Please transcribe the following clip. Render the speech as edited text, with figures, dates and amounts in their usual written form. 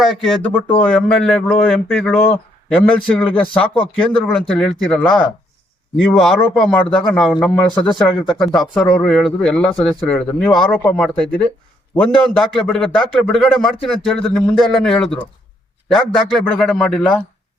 ಎದ್ದುಬಿಟ್ಟು MLAಗಳು, MPಗಳು, MLCಗಳಿಗೆ ಸಾಕೋ ಕೇಂದ್ರಗಳು ಅಂತೇಳಿ ಹೇಳ್ತೀರಲ್ಲ, ನೀವು ಆರೋಪ ಮಾಡಿದಾಗ ನಾವು ನಮ್ಮ ಸದಸ್ಯರಾಗಿರ್ತಕ್ಕಂಥ ಅಫ್ಸರ್ ಅವರು ಹೇಳಿದ್ರು, ಎಲ್ಲ ಸದಸ್ಯರು ಹೇಳಿದ್ರು, ನೀವು ಆರೋಪ ಮಾಡ್ತಾ ಇದ್ದೀರಿ. ಒಂದೇ ಒಂದು ದಾಖಲೆ ಬಿಡುಗಡೆ ಮಾಡ್ತೀನಿ ಅಂತ ಹೇಳಿದ್ರು, ನಿಮ್ಮ ಮುಂದೆ ಎಲ್ಲಾನು ಹೇಳಿದ್ರು. ಯಾಕೆ ದಾಖಲೆ ಬಿಡುಗಡೆ ಮಾಡಿಲ್ಲ?